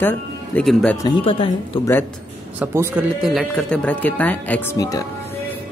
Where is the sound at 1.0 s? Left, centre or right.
Left.